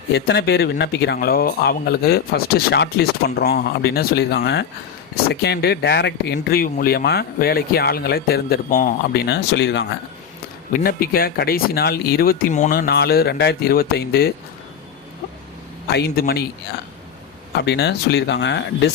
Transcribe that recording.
எத்தனை பேர் விண்ணப்பிக்கிறாங்களோ அவங்களுக்கு first short list பண்ணுறோம் அப்படின்னு சொல்லியிருக்காங்க. Second, direct interview மூலியமாக வேலைக்கு ஆளுங்களை தேர்ந்தெடுப்போம் அப்படின்னு சொல்லியிருக்காங்க. விண்ணப்பிக்க கடைசி நாள் 23/4/2025 5 மணி அப்படின்னு சொல்லியிருக்காங்க.